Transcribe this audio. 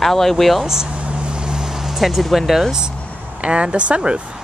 Alloy wheels, tinted windows, and a sunroof.